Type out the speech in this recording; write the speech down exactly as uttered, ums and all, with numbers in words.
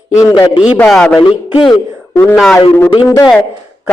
இந்த தீபாவளிக்கு உன்னால் முடிந்த.